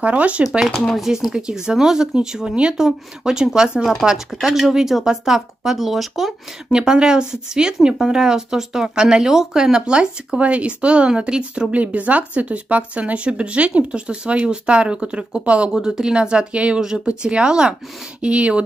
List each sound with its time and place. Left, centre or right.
0.0 s speech: right
0.7 s speech: centre
1.0 s speech: centre
11.7 s speech: right